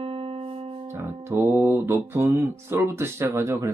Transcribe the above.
자, 도 높은 솔부터 시작하죠.